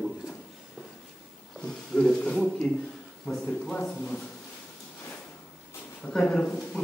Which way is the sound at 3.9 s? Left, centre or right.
Left.